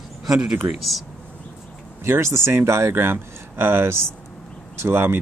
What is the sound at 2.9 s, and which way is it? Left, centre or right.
Speech, right.